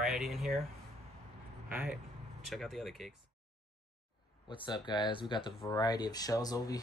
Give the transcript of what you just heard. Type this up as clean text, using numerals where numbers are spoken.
Variety in here. All right, check out the other cakes. What's up, guys? We got the variety of shells over